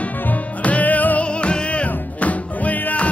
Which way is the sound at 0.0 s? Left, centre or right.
Left.